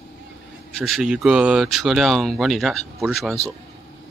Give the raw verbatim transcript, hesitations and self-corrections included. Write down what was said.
这是一个车辆管理站，不是车管所。